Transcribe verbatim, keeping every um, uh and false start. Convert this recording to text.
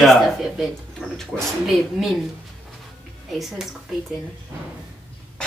Stuff ya bed. Amechukua simu. Babe, mimi. I swear sikupei tena.